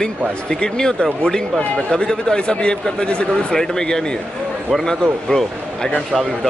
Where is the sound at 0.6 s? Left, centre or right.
Centre.